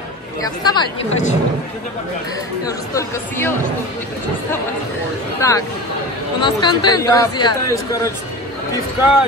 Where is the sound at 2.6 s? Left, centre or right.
Centre.